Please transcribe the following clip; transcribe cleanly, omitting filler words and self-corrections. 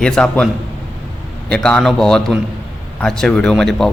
हेच आपण एका अनुभवातून आजच्या व्हिडिओमध्ये पाहू.